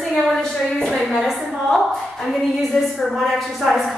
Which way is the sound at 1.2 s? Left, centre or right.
Centre.